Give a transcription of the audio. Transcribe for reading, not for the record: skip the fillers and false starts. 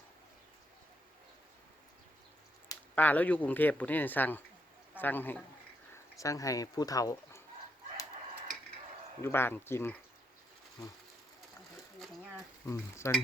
ป้าแล้วอยู่กรุงเทพปุ่นนี่สั่งให้ผู้เฒ่า อยู่บ้านกิน สั่งให้ปู่ให้ย่า สั่ง